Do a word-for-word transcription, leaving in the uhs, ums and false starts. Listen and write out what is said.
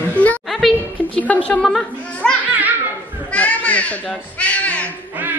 No. Abby, can you come show Mama? No, she's gonna show Doug.